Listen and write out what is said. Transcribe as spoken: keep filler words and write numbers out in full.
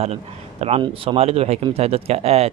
Dabcan Soomaalidu waxay ka mid tahay dadka aad.